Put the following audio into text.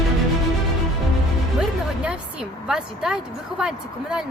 Мирного дня всім! Вас вітають вихованці комунального.